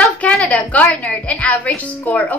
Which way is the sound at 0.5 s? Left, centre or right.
Left.